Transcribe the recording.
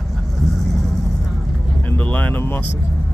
In the line of muscle.